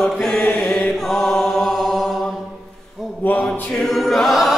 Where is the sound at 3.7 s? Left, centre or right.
Centre.